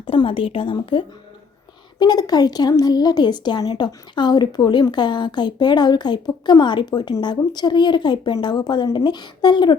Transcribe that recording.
മതി കേട്ടോ നമുക്ക്. പിന്നെ അത് കഴിക്കാനും നല്ല ടേസ്റ്റിയാണ് കേട്ടോ. ആ ഒരു പുളിയും കയ്പയുടെ ആ ഒരു കയ്പ്പൊക്കെ മാറിപ്പോയിട്ടുണ്ടാകും. ചെറിയൊരു കയ്പ ഉണ്ടാകും. അപ്പോൾ അതുകൊണ്ട് തന്നെ നല്ലൊരു